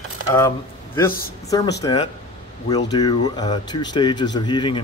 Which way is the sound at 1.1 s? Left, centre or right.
Left.